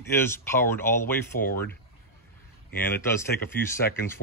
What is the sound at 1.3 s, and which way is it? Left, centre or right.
Speech, left.